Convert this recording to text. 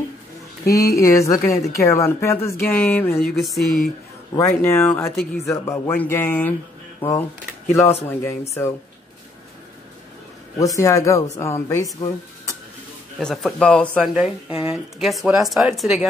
He is looking at the Carolina Panthers game, and you can see right now, I think he's up by one game. Well, he lost one game, so we'll see how it goes. Basically, it's a football Sunday, and guess what I started today, guys?